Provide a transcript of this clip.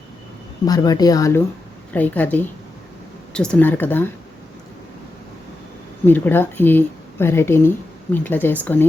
బర్బాటి ఆలు fry curry చూస్తున్నారు కదా, మీరు కూడా ఈ వెరైటీని మీ ఇంట్లో చేసుకొని.